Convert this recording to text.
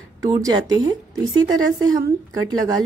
टूट जाते हैं। तो इसी तरह से हम कट लगा।